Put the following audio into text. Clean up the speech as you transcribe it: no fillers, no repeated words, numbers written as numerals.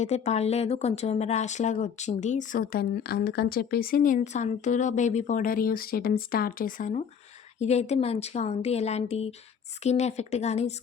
అయితే పడలేదు, కొంచెం ర్యాష్ లాగా వచ్చింది. సో అందుకని చెప్పేసి నేను సంతూర్ baby powder use చేయడం స్టార్ట్ చేశాను. ఇదైతే మంచిగా ఉంది. ఎలాంటి స్కిన్ ఎఫెక్ట్ కానీ.